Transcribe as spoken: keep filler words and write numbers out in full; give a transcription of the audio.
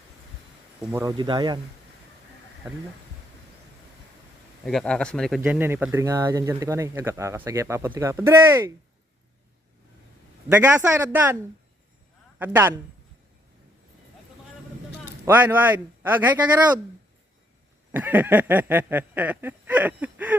Pumuraw judayan. Ala. Agak akas man ko dyan ni padre nga dyan dyan ti ko na. Agak akas agi papod ti ka. Padre! Dagasa addan. Addan. Wine, wine. Aghay ka garod.